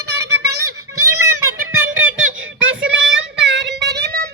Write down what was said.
தொடக்கப்பள்ளி, கீழ்மாம்பட்டு, பண்ருட்டி. பசுமையும் பாரம்பரியமும்.